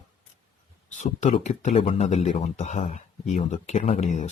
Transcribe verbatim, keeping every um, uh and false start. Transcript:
ಸುತ್ತಲೂ ಕಿತ್ತಳೆ ಬಣ್ಣದಲ್ಲಿರುವಂತಹ ಈ ಒಂದು ಕಿರಣಗಳಿಗೆ.